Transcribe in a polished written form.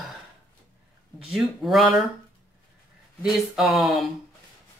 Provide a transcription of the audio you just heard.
Jute runner. This